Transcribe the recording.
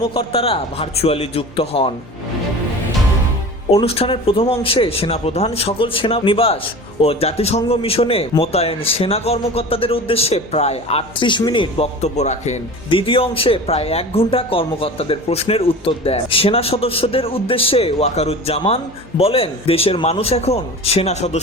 কর্মকর্তারা ভার্চুয়ালি যুক্ত হন। অনুষ্ঠানের প্রথম অংশে সেনাপ্রধান সকল সেনানিবাস ও জাতিসংঘ মিশনে মোতায়েন সেনা কর্মকর্তাদের উদ্দেশ্যে প্রায় 38 মিনিট বক্তব্য রাখেন। দ্বিতীয় অংশে প্রায় 1 ঘন্টা কর্মকর্তাদের প্রশ্নের উত্তর দেন। সেনা সদস্যদের উদ্দেশ্যে ওয়াকারুজ্জামান বলেন, দেশের মানুষ এখন সেনা সদস্য।